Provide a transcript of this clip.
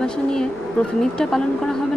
নিয়ে প্রথম ঈদটা পালন করা হবে।